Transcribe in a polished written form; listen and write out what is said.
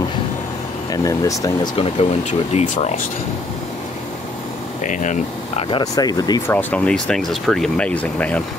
And then this thing is going to go into a defrost. And I gotta say, the defrost on these things is pretty amazing, man.